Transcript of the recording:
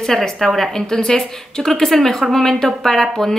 Se restaura. Entonces yo creo que es el mejor momento para poner.